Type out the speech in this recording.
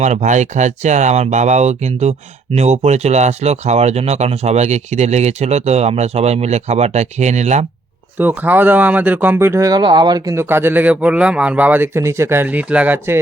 আমার ভাই খাচ্ছে, আর আমার বাবাও কিন্তু ওপরে চলে আসলো খাওয়ার জন্য, কারণ সবাইকে খিদে লেগেছিলো। তো আমরা সবাই মিলে খাবারটা খেয়ে নিলাম। তো খাওয়া দাওয়া আমাদের কমপ্লিট হয়ে গেল, আবার কিন্তু কাজে লেগে পড়লাম। আর বাবা দেখছো নিচে লিট লাগাচ্ছে।